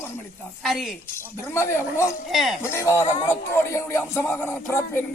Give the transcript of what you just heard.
வரமளித்தார். சரி. பிரம்மதேவனும் பிடிவாத குணத்தோடு என்னுடைய அம்சமாக நான் பிறப்பேன்.